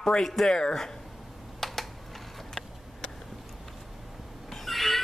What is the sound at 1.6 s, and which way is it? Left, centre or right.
Typing, centre.